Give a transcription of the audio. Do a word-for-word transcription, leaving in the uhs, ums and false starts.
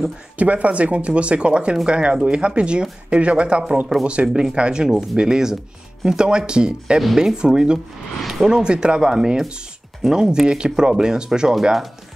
Que vai fazer com que você coloque ele no carregador e rapidinho ele já vai estar pronto para você brincar de novo, beleza? Então aqui é bem fluido, eu não vi travamentos, não vi aqui problemas para jogar.